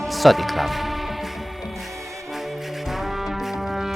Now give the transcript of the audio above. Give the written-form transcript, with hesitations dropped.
สวัสดีครับ